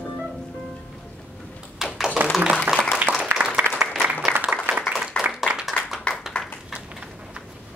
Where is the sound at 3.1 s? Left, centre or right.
Right.